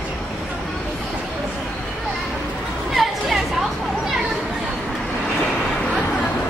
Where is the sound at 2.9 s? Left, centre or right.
Centre.